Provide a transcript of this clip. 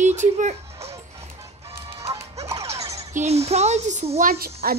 YouTuber, you can probably just watch